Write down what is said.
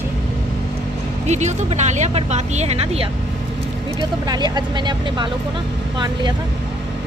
Video तो बना लिया, पर बात ये है ना दिया, वीडियो तो बना लिया। आज मैंने अपने बालों को ना बांध लिया था।